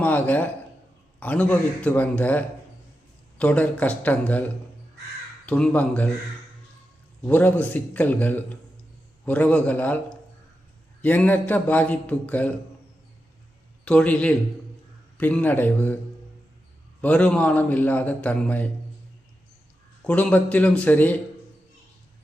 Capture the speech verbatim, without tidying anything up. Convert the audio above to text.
அனுபவித்து வந்த தொடர் கஷ்டங்கள், துன்பங்கள், உறவு சிக்கல்கள், உறவுகளால் எண்ணற்ற பாதிப்புகள், தொழிலில் பின்னடைவு, வருமானம் இல்லாத தன்மை, குடும்பத்திலும் சரி.